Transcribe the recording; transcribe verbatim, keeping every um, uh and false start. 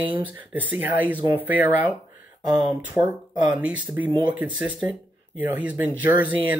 To see how he's gonna fare out. Um, Twerk uh, needs to be more consistent. You know, he's been jerseying.